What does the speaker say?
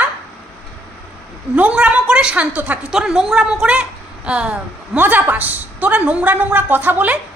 নোংরামো করে শান্ত থাকিস, তোরা নোংরামো করে মজা পাস, তোরা নোংরা নোংরা কথা বলে।